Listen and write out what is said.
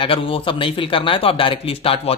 अगर वो सब नहीं फिल करना है तो आप directly start watching.